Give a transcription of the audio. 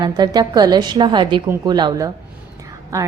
नंतर त्या कलशला हळदी कुंकू लावलं.